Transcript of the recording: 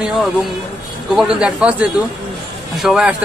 এবং Gopalganj at first যেহেতু সবাই আসতে।